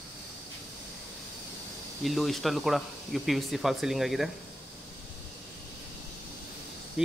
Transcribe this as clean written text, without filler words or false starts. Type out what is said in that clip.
ಇಲ್ಲೂ ಇಷ್ಟರಲ್ಲೂ ಕೂಡ UPVC fall ceiling ಆಗಿದೆ.